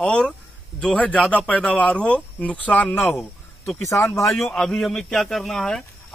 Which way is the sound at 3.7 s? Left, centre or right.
Left.